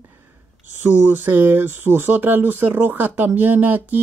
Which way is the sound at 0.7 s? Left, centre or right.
Right.